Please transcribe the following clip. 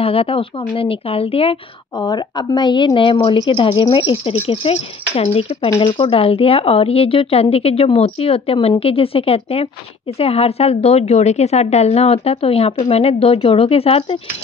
धागा था उसको हमने निकाल दिया है और अब मैं ये नए मौली के धागे में इस तरीके से चांदी के पेंडल को डाल दिया। और ये जो चांदी के जो मोती होते हैं, मनके जिसे कहते हैं, इसे हर साल दो जोड़े के साथ डालना होता है। तो यहाँ पे मैंने दो जोड़ों के साथ।